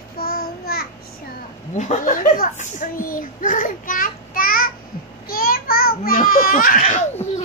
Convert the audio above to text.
Forgot. What? We forgot the giveaway. No.